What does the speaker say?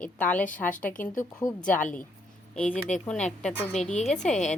এই তালের শাঁসটা কিন্তু খুব জালি। এই যে দেখুন একটা তো বেরিয়ে গেছে।